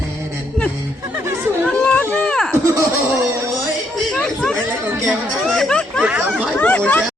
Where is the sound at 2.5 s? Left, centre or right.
Right.